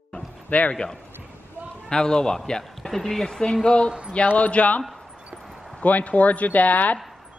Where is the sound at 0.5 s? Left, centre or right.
Left.